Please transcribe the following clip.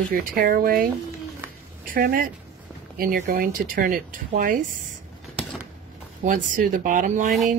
Your tearaway, trim it, and you're going to turn it twice, once through the bottom lining.